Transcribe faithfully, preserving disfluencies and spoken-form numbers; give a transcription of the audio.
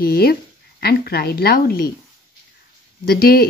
Cave and cried loudly. The day.